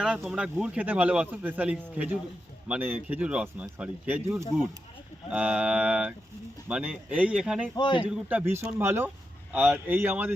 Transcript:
যারা তোমরা গুড় খেতে ভালোবাসো, স্পেশালি খেজুর, মানে খেজুর রস নয়, সরি, খেজুর গুড়, মানে এই এখানে খেজুর গুড়টা ভীষণ ভালো। আর এই আমাদের।